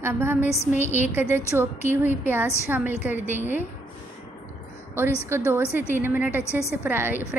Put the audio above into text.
अब हम इसमें एक अदद चॉप की हुई प्याज शामिल कर देंगे और इसको 2 से 3 मिनट अच्छे से फ्राई।